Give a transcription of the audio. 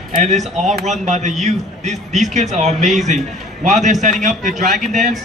And it's all run by the youth. These kids are amazing. While they're setting up the dragon dance,